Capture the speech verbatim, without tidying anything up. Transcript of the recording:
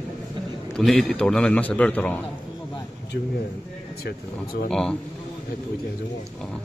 Tuni i tournament hmasa ber tawh. Junior chhiat chuan hei puitling chu maw.